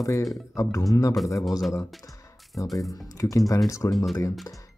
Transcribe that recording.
पे अब ढूंढना पड़ता है बहुत ज़्यादा यहाँ पे, क्योंकि इन्फाइनाइट स्क्रॉलिंग मिलती है।